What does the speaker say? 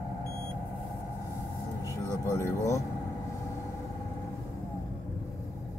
Już się zapaliło.